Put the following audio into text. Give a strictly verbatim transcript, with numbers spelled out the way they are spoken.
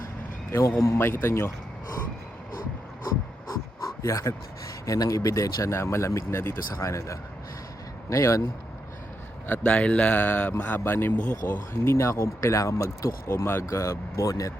Ewan ko kung makikita nyo. Yan. Yan ang ebidensya na malamig na dito sa Canada. Ngayon, at dahil uh, mahaba na yung buhok ko, hindi na ako kailangan mag-toque o mag-bonnet.